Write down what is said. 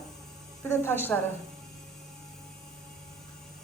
Bir de taşları.